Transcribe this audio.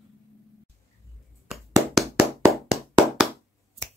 (no speech)